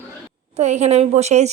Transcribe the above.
তো এখানে আমি বসেই।